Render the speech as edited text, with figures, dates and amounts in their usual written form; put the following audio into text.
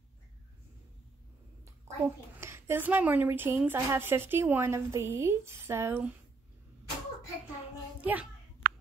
Cool. This is my morning routines. I have 51 of these, so yeah.